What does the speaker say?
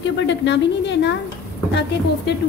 के ऊपर ढकना भी नहीं देना ताकि कोफ्ते।